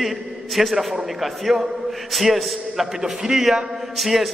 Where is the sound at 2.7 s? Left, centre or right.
Centre.